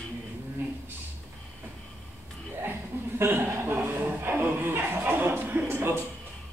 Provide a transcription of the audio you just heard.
Niks.